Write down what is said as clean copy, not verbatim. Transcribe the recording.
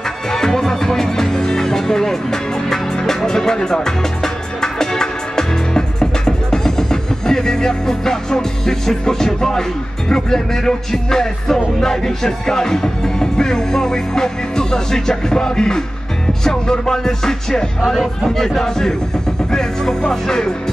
Poza swoimi patologii. No dokładnie tak. Nie wiem, jak to zacząć, gdy wszystko się wali. Problemy rodzinne są największe w skali. Był mały chłopiec, co za życia krwawił. Chciał normalne życie, a los mu nie darzył. Wręcz go parzył.